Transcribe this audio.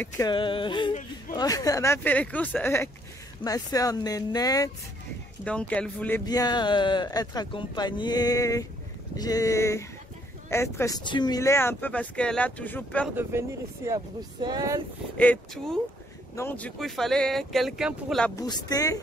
On a fait les courses avec ma soeur Nénette. Donc elle voulait bien être accompagnée. J'ai être stimulée un peu parce qu'elle a toujours peur de venir ici à Bruxelles et tout. Donc du coup, il fallait quelqu'un pour la booster.